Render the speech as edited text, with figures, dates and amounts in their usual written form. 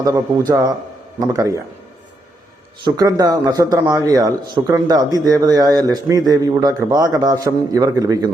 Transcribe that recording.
മാധവ പൂജ നമുക്കറിയാം. ശുക്രന്റെ നക്ഷത്രമാകയാൽ ശുക്രന്റെ അതിദേവതയായ ലക്ഷ്മി ദേവിയുടെ കൃപാകടാക്ഷം ഇവർക്ക് ലഭിക്കുന്നു.